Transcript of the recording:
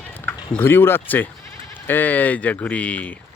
ঘুড়ি উড়াচ্ছে, এই যে ঘুড়ি।